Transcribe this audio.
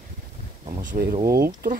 Vamos ver outro.